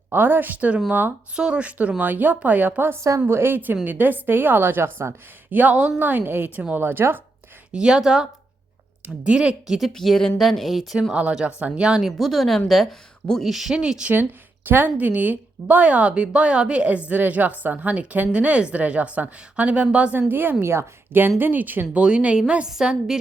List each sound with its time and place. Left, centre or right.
0.1 s a woman's voice: right
7.7 s a woman's voice: centre
11.1 s speech: centre
12.1 s a woman's voice: centre
14.7 s a woman's voice: right; by 23.2 s centre